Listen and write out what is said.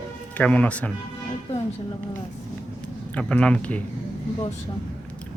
কেমন আছেন? এই তো ইনশাল্লাহ ভালো আছি। আপনার নাম কি? বর্ষা।